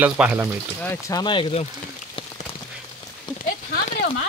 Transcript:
पाहायला मिळतो. काय छान आहे एकदम. ए थांब रे.